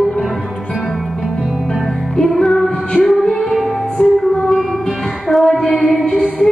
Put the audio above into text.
И вновь чудит циклон в отечестве.